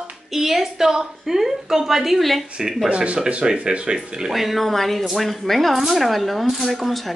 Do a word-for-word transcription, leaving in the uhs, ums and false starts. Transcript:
Y esto, mmm, compatible. Sí, pues eso, eso hice, eso hice. Pues no, marido. Bueno, venga, vamos a grabarlo, vamos a ver cómo sale.